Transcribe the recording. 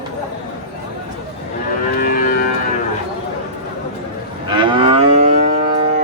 (no speech)